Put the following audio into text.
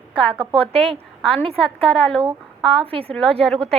కాకపోతే అన్ని సత్కారాలు ఆఫీసుల్లో జరుగుతాయి.